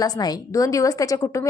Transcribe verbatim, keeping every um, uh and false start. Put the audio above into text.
नाही. दोन दिवस त्याच्या कुटुंबियांना.